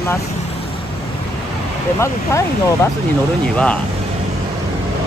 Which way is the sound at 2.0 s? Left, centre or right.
Centre.